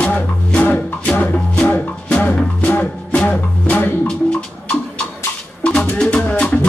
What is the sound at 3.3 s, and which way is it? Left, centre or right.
Music, left.